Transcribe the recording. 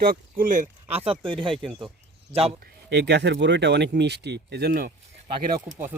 টক কুলের আচার তৈরি হয় কিন্তু। যা এই গাছের বড়ইটা অনেক মিষ্টি, এজন্য পাখিরাও খুব পছন্দ।